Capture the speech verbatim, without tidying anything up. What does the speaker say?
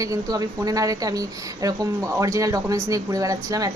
কিন্তু আমি ফোনে না রেখে আমি এরকম অরিজিনাল ডকুমেন্টস নিয়ে ঘুরে বেড়াচ্ছিলাম। এত।